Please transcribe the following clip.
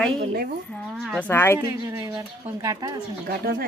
कसं आहे ते? रविवार पण गाठा. गाठाच आहे.